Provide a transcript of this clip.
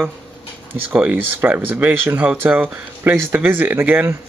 He's got his flight reservation, hotel, places to visit, and again,